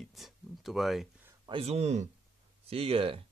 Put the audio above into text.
Muito bem. Mais um. Siga.